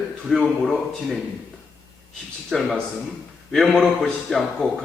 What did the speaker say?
두려움으로 지냅니다. 17절 말씀, 외모로 보시지 않고.